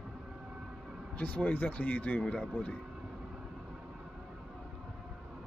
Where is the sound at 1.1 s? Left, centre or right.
Left.